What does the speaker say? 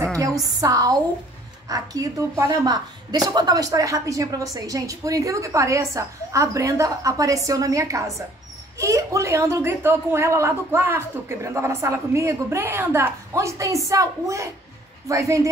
Aqui é o sal aqui do Panamá. Deixa eu contar uma história rapidinha pra vocês, gente. Por incrível que pareça, a Brenda apareceu na minha casa. E o Leandro gritou com ela lá do quarto, porque a Brenda tava na sala comigo. Brenda, onde tem sal? Ué, vai vender.